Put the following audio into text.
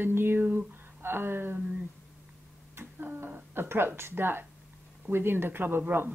New approach that within the Club of Rome.